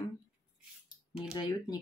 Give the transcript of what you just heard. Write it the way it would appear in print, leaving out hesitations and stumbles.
Не дает.